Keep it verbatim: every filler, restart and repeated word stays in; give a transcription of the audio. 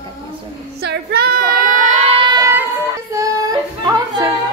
Surprise!